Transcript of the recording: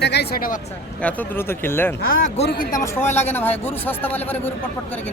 গাই ছয়টা বাচ্চা। এত দ্রুত কিনলেন? হ্যাঁ, গরু কিনতে আমার সময় লাগে না ভাই, গরু সস্তা পালে পরে গরু পটপট করে কিনি।